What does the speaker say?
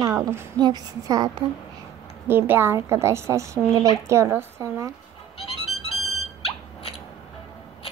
Aldım. Hepsi zaten gibi arkadaşlar. Şimdi bekliyoruz hemen.